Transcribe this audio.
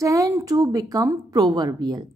Tend to become proverbial.